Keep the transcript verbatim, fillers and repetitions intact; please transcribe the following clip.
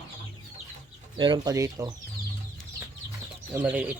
Meron pa dito. Na maliit.